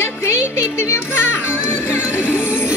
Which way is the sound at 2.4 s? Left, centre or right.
Left.